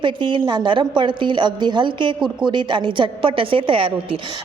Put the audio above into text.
येतील ना नरम पडतील, अगदी हलके कुरकुरीत आणि झटपट असे तयार होतील.